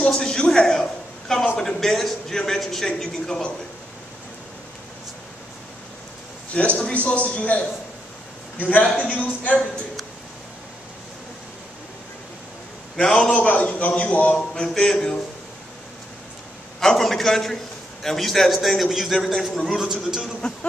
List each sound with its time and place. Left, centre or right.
0.0 s a man's voice: centre
6.5 s a man's voice: left
12.9 s a man's voice: centre
13.3 s a man's voice: left
14.5 s a man's voice: centre
16.8 s a man's voice: centre